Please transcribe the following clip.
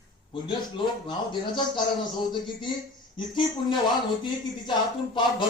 पुण्यश्लोक नाव देण्याचंच कारण असं होतं की ती इतकी पुण्यवान होती की तिच्या हातून पाप घडलं.